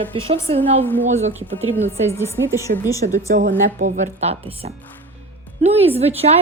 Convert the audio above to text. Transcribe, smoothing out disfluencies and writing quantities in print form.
Пішов сигнал в мозок, і потрібно це здійснити, щоб більше до цього не повертатися. Ну і звичайно.